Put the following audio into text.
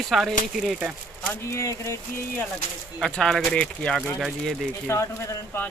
सारे एक ही रेट है। हाँ जी, ये एक रेट की है, ये अलग रेट की है। अच्छा, अलग रेट की आ गई जी। ये देखिए 60 रुपये दर्जन, 5।